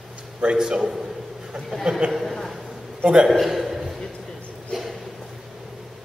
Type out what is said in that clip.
Break's over. Okay.